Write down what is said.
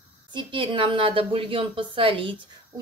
Теперь нам надо бульон посолить.